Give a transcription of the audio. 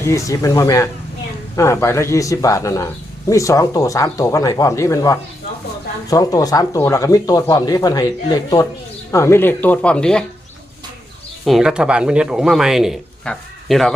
20แม่นบ่แม่ แม่น ใบละ20 บาทนั่นน่ะมีสองตัวสามตัวเพิ่นให้พร้อมดีแม่นบ่ สองตัวสาม สองตัวสามตัวแล้วก็มีตัวพร้อมดีเพิ่นให้เลขตัวมีเลขตัวพร้อมดีรัฐบาลเพิ่นเฮ็ดออกมาใหม่นี่ ครับ นี่ล่ะ